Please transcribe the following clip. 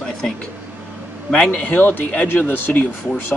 I think. Magnet Hill at the edge of the city of Forsyth.